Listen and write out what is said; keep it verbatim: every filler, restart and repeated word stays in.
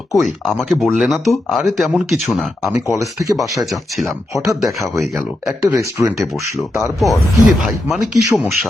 কই আমাকে বললে না তো? আরে তেমন কিছু না, আমি কলেজ থেকে বাসায় যাচ্ছিলাম, হঠাৎ দেখা হয়ে গেল, একটা রেস্টুরেন্টে বসলো। তারপর? কি রে ভাই, মানে কি সমস্যা?